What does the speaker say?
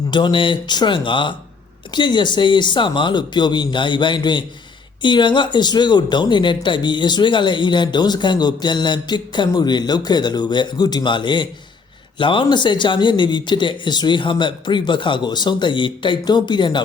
ဒေါ်နယ်ထရန့်ကအပစ်ရပ်စဲရေးစမှာလို့ပြောပြီးနာရီပိုင်းအတွင်းအီရန်ကအစ္စရေးကိုဒုံးတွေနဲ့တိုက်ပြီးအစ္စရေးကလည်းအီရန်ဒုံးစခန်းကိုပြန်လည်ပစ်ခတ်မှုတွေလုပ်ခဲ့တယ်လို့ပဲအခုဒီမှာလေလပေါင်း20ကြာမြင့်နေပြီဖြစ်တဲ့အစ္စရေးဟာမတ်ပဋိပက္ခကိုအဆုံးသတ်ရေးတိုက်တွန်းပြီးတဲ့နောက်။